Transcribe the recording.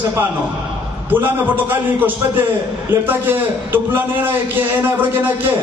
Επάνω. Πουλάμε πορτοκάλι 25 λεπτά και το πουλάνε 1 ευρώ και ένα και.